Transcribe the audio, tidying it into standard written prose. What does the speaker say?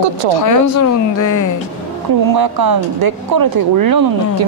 그쵸? 자연스러운데. 그리고 뭔가 약간 내 거를 되게 올려놓은 느낌.